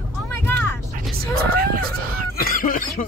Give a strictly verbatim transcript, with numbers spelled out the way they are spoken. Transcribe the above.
Oh my gosh! I just seen some Emily's vlog.